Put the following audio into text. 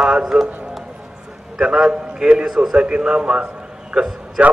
आज त्यांना KLE सोसायटींना ज्या.